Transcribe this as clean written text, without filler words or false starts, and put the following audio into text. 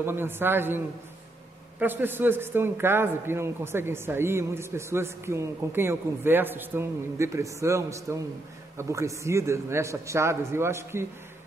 Uma mensagem para as pessoas que estão em casa, que não conseguem sair, muitas pessoas com quem eu converso estão em depressão, estão aborrecidas, né, chateadas. E eu acho que